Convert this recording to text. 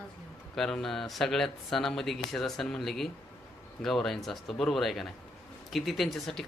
कारण सगळ्यात सणामध्ये घिशाचा सण म्हणले की गौराईंचा असतो, बरोबर आहे का नाही? किती त्यांच्यासाठी.